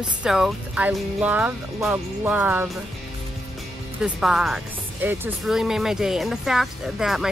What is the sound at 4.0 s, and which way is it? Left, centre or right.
Speech, centre.